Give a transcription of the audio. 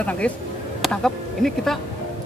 Tangkis, tangkap. Ini kita.